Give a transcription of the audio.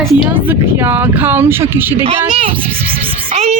Yazık ya, kalmış o köşede. Gel. Anne.